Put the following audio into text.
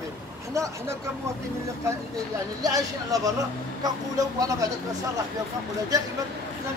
حنا كمواطنين اللي عايشين على برا كنقولوا، وأنا بعدا كنصرح بها وكنقولها دائما، حنا.